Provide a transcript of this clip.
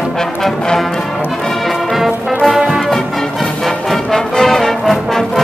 (no speech)